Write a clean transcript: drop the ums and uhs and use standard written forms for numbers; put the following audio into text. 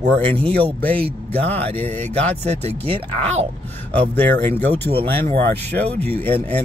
And he obeyed God. God said to get out of there and go to a land where I showed you.